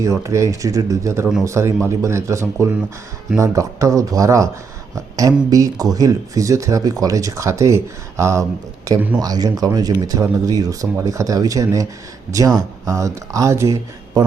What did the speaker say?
Rotary eye institute, Dudhiya તળાવ, નવસારી, માલીબા નેત્ર સંકુલના ડૉક્ટરો દ્વારા MB Gohil physiotherapy college ખાતે આ કેમ્પનું આયોજન કરવામાં આવ્યું, જે મિથિલા નગરી રુસ્તમવાડી ખાતે આવી છે અને જ્યાં આ જે પણ.